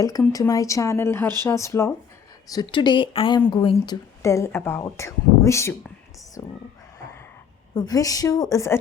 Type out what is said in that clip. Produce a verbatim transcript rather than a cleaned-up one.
Welcome to my channel Harsha's Vlog. So today I am going to tell about Vishu. So Vishu is a